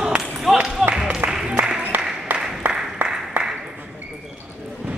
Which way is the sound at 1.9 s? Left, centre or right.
Right.